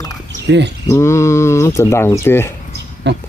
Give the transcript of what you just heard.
นี่ จะดังเต้ เอ้า